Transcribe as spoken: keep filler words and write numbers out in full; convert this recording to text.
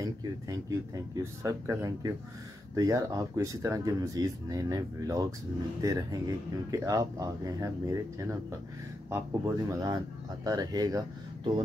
Thank you, thank you, thank you, सबका thank you. तो यार आपको इसी तरह के मज़ीद नए नए व्लॉग्स मिलते रहेंगे क्योंकि आप आ गए हैं मेरे चैनल पर, आपको बहुत ही मज़ा आता रहेगा। तो।